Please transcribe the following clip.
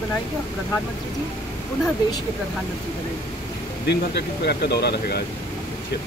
बनाएंगे और प्रधानमंत्री जी पुनः देश के प्रधानमंत्री बनेंगे। दिन भर का किस प्रकार का दौरा रहेगा आज?